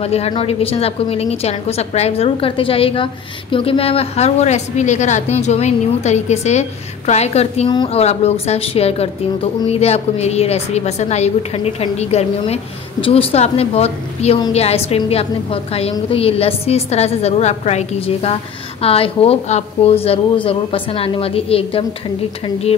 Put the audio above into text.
वाली हर नोटिफिकेशन आपको मिलेंगी। चैनल को सब्सक्राइब ज़रूर करते जाइएगा, क्योंकि मैं हर वो रेसिपी लेकर आती हूँ जो मैं न्यू तरीके से ट्राई करती हूँ और आप लोगों के साथ शेयर करती हूँ। तो उम्मीद है आपको मेरी ये रेसिपी पसंद आई होगी। ठंडी ठंडी गर्मियों में जूस तो आपने बहुत पिए होंगे, आइसक्रीम भी आपने बहुत खाई होंगे, तो ये लस्सी इस तरह से ज़रूर आप ट्राई कीजिएगा। I hope आपको ज़रूर ज़रूर पसंद आने वाली, एकदम ठंडी ठंडी।